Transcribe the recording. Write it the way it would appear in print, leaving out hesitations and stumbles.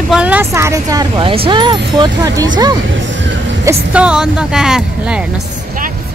बल्ल 4:30 भएछ, 4:30 छ, यस्तो अन्धकार। ल हेर्नुहोस्।